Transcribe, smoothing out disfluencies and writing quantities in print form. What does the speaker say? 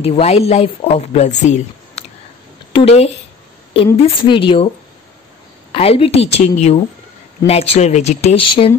The wildlife of Brazil. Today in this video I'll be teaching you natural vegetation.